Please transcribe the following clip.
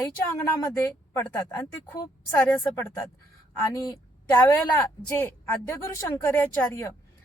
आईच्या अंगणामध्ये पडतात आणि ते खूप सारे असं पडतात. आणि त्यावेळेला जे आद्यगुरु शंकराचार्य.